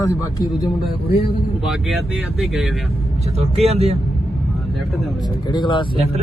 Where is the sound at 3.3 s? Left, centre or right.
Centre.